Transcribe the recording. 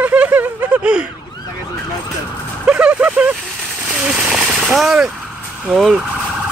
Vale. Gol.